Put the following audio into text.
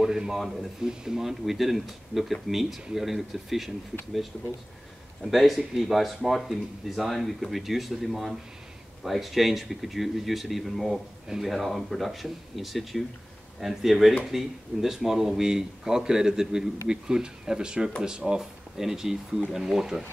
Water demand and a food demand. We didn't look at meat, we only looked at fish and fruits and vegetables. And basically, by smart design, we could reduce the demand. By exchange, we could reduce it even more, and we had our own production in situ. And theoretically, in this model, we calculated that we could have a surplus of energy, food, and water.